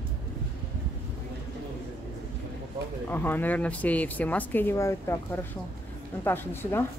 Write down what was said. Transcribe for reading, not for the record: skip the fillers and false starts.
Ага, наверное, все маски одевают. Так, хорошо. Наташа, иди сюда.